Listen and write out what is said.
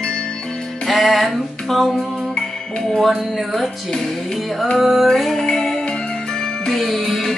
Em không buồn nữa chị ơi, vì.